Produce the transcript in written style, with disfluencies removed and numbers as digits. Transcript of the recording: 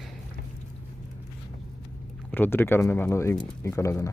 রোদ্রের কারণে ভালো ই করা যায় না।